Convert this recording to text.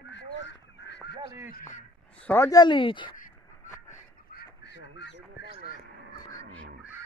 Só de elite.